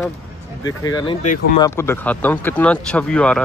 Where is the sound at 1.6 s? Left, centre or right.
Centre.